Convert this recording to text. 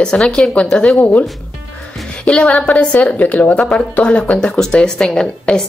Están aquí en cuentas de Google y les van a aparecer, yo aquí lo voy a tapar, todas las cuentas que ustedes tengan.